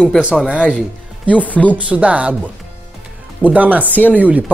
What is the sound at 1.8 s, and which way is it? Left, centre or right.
Speech, right.